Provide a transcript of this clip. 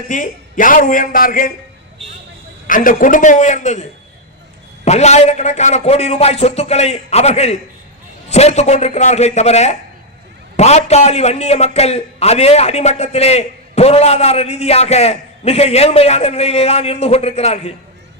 யார் உயர்ந்தார்கள்? அந்த குடும்பம் உயர்ந்தது. பல்லாயிரக்கணக்கான கோடி ரூபாய் சொத்துக்களை அவர்கள் சேர்த்துக் கொண்டிருக்கிறார்களே தவிர பாட்டாளி வன்னிய மக்கள் அதே அடிமட்டத்திலே பொருளாதார ரீதியாக மிக ஏழ்மையான நிலையிலே தான் இருந்து கொண்டிருக்கிறார்கள்.